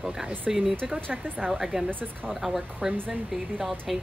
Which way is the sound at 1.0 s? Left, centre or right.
Right.